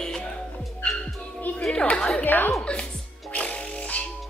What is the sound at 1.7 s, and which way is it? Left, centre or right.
Speech, left.